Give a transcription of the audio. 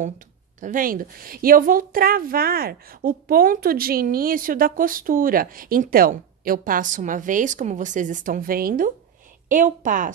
Tá vendo? E eu vou travar o ponto de início da costura. Então, eu passo uma vez, como vocês estão vendo, eu passo.